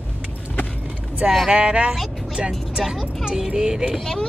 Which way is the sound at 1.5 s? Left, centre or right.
Right.